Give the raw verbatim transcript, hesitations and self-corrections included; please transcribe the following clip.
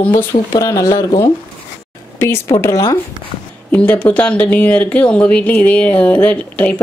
ரொம்ப சூப்பராக நல்லாயிருக்கும். பீஸ் போட்டுடலாம். இந்த புத்தாண்டு நியூ இயருக்கு உங்கள் வீட்லேயும் இதே இதை ட்ரை.